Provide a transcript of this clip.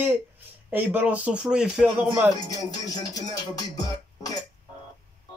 Et il balance son flow, il fait un normal. Gang vision can never be blurred.